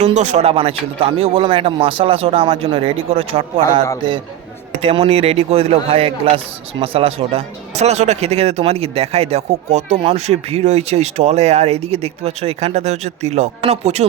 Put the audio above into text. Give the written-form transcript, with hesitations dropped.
সুন্দর সোডা বানাচ্ছিল। তো আমিও বললাম একটা মশলা সোডা আমার জন্য রেডি করো চটপট, আর তেমনই রেডি করে দিল ভাই এক গ্লাস মশলা সোডা। মশলা সোডা খেতে খেতে তোমাদেরকে দেখাই, দেখো কত মানুষের ভিড় হয়েছে স্টলে। আর এদিকে দেখতে পাচ্ছ এখানটাতে হচ্ছে তিলক, এখানে প্রচুর।